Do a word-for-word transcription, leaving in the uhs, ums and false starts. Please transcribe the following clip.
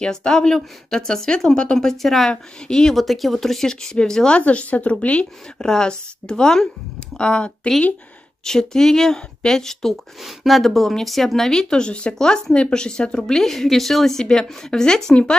Оставлю, вот со светлым потом постираю. И вот такие вот трусишки себе взяла за шестьдесят рублей. Раз, два, три, четыре, пять штук. Надо было мне все обновить, тоже все классные, по шестьдесят рублей. Решила себе взять, не париться.